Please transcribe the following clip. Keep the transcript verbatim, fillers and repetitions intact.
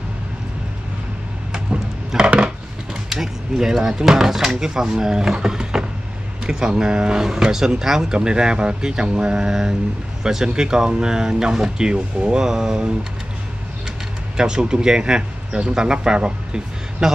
Đấy, như vậy là chúng ta đã xong cái phần cái phần vệ sinh tháo cái cụm này ra và cái dòng vệ sinh cái con nhông một chiều của cao su trung gian ha. Rồi chúng ta lắp vào rồi thì nó.